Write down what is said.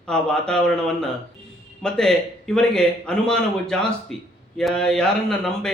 ಆ ವಾತಾವರಣವನ್ನು. ಮತ್ತು ಇವರಿಗೆ ಅನುಮಾನವು ಜಾಸ್ತಿ. ಯಾರನ್ನ ನಂಬಬೇಕು.